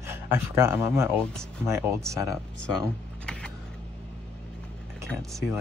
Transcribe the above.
I forgot I'm on my old setup, so I can't see.